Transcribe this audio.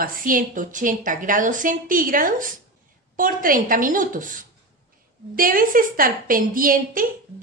A 180 grados centígrados por 30 minutos. Debes estar pendiente.